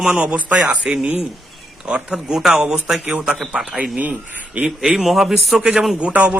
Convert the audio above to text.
অবস্থায় আসেনি, অর্থাৎ গোটা অবস্থায় কেউ তাকে পাঠায়নি। এই মহাবিশ্বকে যেমন গোটা।